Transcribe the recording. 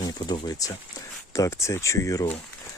Мені подобається. Так, це Чуїро.